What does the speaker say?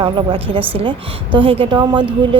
অলপ গাখীৰ আছিলে, তো সেইকেইটাও মই ধুই লৈ।